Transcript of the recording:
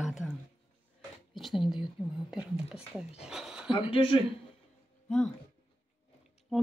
Да. Вечно не дает мне моего первому поставить. Оближи. А.